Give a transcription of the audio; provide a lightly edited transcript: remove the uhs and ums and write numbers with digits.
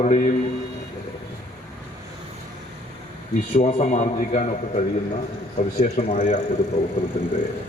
എല്ലാവരുടെയും വിശ്വാസം ആർജിക്കാനൊക്കെ കഴിയുന്ന സവിശേഷമായ ഒരു പ്രവർത്തനത്തിന്റെ.